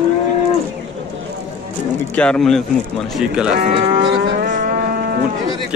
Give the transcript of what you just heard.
12,5 million so'm mana shu ikkalasi. 12.